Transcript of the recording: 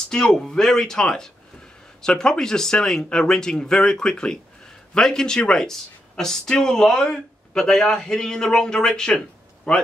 Still very tight. So properties are renting very quickly. Vacancy rates are still low, but they are heading in the wrong direction, right?